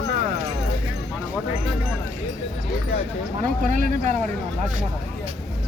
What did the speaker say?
మనం కొనలేని బేరం అడిగినాం లాస్ట్ మాట.